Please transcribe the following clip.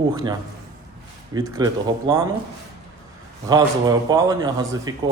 Кухня відкритого плану, газове опалення, газифіковане.